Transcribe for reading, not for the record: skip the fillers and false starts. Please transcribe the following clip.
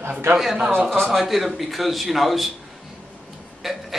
Have a go at the players? No, I didn't, because, you know,